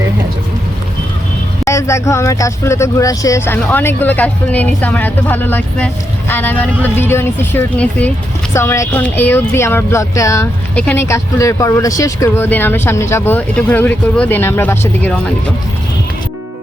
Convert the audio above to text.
হয়ে যাবো। Guys, দেখো আমার কাশফুলে তো ঘোরা শেষ। আমি অনেকগুলো কাশফুল নিয়ে নিছি, আমার এত ভালো লাগছে। অ্যান্ড আমি অনেকগুলো ভিডিও নিছি, শুট নিছি। সো আমার এখন এই অবধি আমার ব্লগটা এখানেই কাশফুলের পর্বটা শেষ করবো। দেন আমরা সামনে যাবো, একটু ঘোরাঘুরি করবো, দেন আমরা বাসার দিকে রওনা দিব।